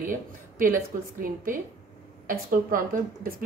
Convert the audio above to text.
लिए PL SQL screen पे SQL prompt पर डिस्प्ले।